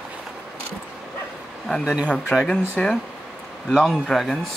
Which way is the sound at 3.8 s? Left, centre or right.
Centre.